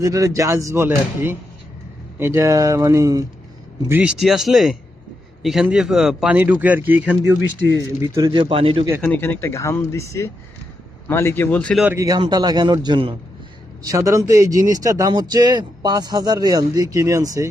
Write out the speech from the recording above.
যেটা জাহাজ বলে আর কি, এটা মানে বৃষ্টি আসলে এখান দিয়ে পানি ঢুকে আর কি, এখান দিয়েও বৃষ্টি ভিতরে দিয়ে পানি ঢুকে। এখন এখানে একটা ঘাম দিচ্ছে, মালিকে বলছিল আর কি ঘামটা লাগানোর জন্য। সাধারণত এই জিনিসটার দাম হচ্ছে 5000 রিয়াল দিয়ে কিনে আনছে।